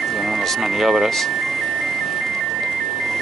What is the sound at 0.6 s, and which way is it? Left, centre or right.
Speech, centre.